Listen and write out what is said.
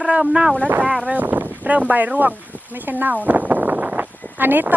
เริ่มเน่าแล้วจ้าเริ่มใบร่วง ไม่ใช่เน่านะ อันนี้